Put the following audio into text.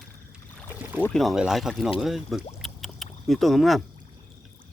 โอ้ พี่น้องหลายๆ ครับพี่น้องเอ้ย เบิ่ง มีต้นงามๆ